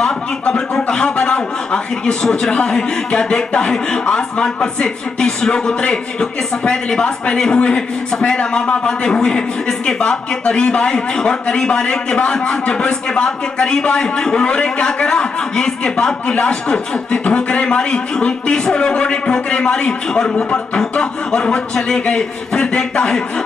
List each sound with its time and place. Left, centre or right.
0.0 s a man's voice: centre